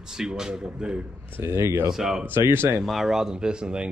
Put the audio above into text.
See what it'll do. See, there you go. So you're saying my rods and pistons ain't